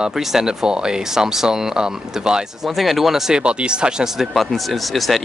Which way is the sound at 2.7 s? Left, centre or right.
Centre.